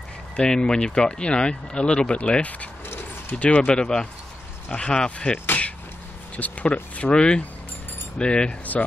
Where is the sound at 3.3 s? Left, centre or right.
Left.